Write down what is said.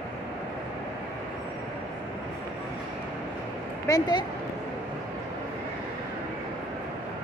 Vente.